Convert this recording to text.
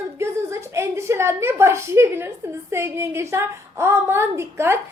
Gözünüzü açıp endişelenmeye başlayabilirsiniz sevgili yengeçler. Aman dikkat.